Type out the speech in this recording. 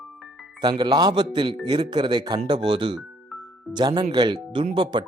தங்கள் லாபத்தில் இருக்கிறதை கண்டபோது ஜனங்கள் துன்பப்பட்டார்கள்.